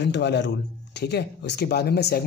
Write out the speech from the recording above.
वाला रूल, ठीक है। उसके बाद में मैं सेगमेंट।